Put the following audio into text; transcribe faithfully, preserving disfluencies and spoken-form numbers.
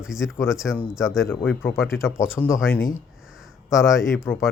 Visit করেছেন, যাদের ওই প্রপার্টিটা পছন্দ হয়নি, তারা এই প্রপার্টি।